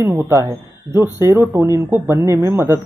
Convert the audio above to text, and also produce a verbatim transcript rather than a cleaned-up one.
होता है जो सेरोटोनिन को बनने में मदद।